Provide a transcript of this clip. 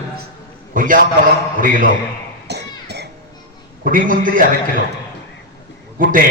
கொய்யாப்பழம் 1 கிலோ, குடிமுந்திரி அரை கிலோ. குட்டே.